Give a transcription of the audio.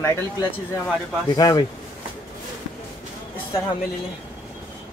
Metal clutches है हमारे पास। दिखाएं भाई। इस तरह में ले लें।